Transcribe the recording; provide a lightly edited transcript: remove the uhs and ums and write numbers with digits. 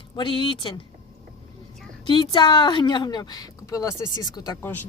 What are you eating? Піца! Ням-ням. Купила сосиску також.